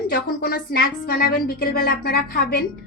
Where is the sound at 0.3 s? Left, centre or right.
Left.